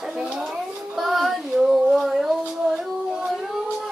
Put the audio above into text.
Banyo, ayo, ayo, ayo.